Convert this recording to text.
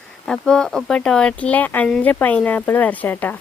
അപ്പോൾ ഇപ്പോൾ total 5 pineapple വരച്ചു കേട്ടോ.